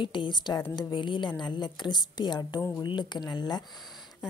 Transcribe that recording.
டேஸ்ட்டாக இருந்து வெளியில் நல்ல கிறிஸ்பியாட்டும் உள்ளுக்கு நல்லா.